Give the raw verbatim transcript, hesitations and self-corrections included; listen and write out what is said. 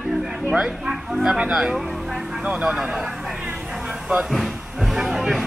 Right? Every night. No, no, no, no. But this, this.